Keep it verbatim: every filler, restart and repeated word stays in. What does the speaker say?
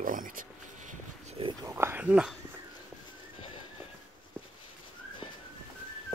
Valamit. Dolga. Na.